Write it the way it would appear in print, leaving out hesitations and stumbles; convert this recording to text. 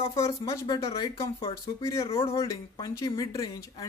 Offers much better ride comfort, superior road holding, punchy mid-range and